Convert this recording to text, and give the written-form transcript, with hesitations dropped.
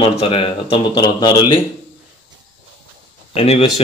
ಮಾಡ್ತಾರೆ. 1916ರಲ್ಲಿ. ಅನಿ.